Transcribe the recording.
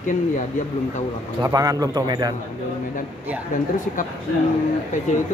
Mungkin ya dia belum tahu lapangan. Lapangan belum tahu medan. Belum medan. Ya. Dan terus sikap PC itu.